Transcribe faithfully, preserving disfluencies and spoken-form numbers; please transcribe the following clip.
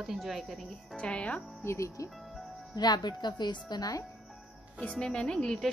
Enjoy करेंगे। चाहे आप ये देखिए रैबिट का फेस बनाएं, इसमें मैंने ग्लिटर।